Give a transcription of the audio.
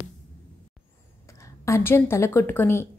అర్జున్ తల కొట్టుకొని.